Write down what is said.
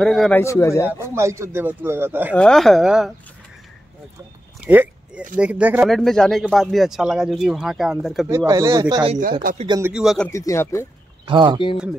को नहीं छुआ जाए। माइक चोद दे तू लगा था। एक देख रहा टॉयलेट में जाने के बाद भी अच्छा लगा, जो कि वहाँ का अंदर का व्यू आप लोगों को दिखा दिया था। काफी गंदगी हुआ करती थी यहाँ पे। हाँ।